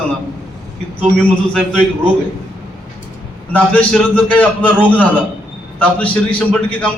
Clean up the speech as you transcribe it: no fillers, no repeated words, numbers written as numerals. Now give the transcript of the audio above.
ना की तो मी म्हणतो साहेब, तो एक रोग आहे. आणि आपल्या शरीरात जर काही आपला रोग झाला तर आपलं शरीर 100% काम.